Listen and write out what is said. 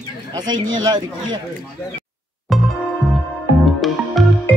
Asa ini la rikia.